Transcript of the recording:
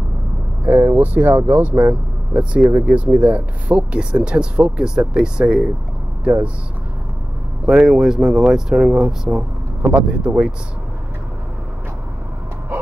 And we'll see how it goes, man. Let's see if it gives me that focus, intense focus that they say it does. But anyways, man, the light's turning off, so I'm about to hit the weights.